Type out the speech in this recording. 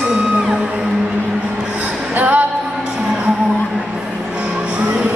Nothing can harm me.